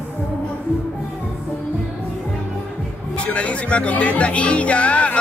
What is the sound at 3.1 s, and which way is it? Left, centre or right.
Speech, left.